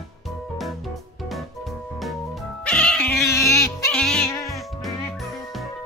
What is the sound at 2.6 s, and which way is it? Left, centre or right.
Cat, centre.